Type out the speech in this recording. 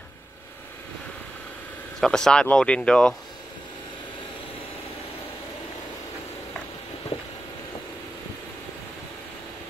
It's got the side loading door.